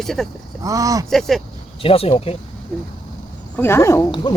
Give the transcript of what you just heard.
세다, 세다. 아, 쎄, 쎄. 지났으니 오케이. 거기 나나요. 이걸.